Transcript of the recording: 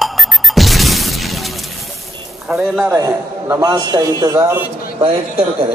खड़े न रहें, नमाज का इंतज़ार बैठ कर करें।